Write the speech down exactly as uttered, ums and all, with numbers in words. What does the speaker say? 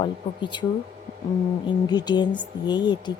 অল্প কিছু ইনগ্রিডিয়েন্টস দিয়েই এটি।